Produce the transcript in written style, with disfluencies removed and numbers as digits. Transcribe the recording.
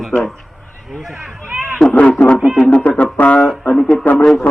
उजव्या यष्टीवरती चेंडूचा टप्पा अनिकेत कांबळे.